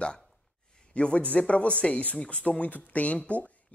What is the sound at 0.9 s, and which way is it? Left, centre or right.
A man's voice, left.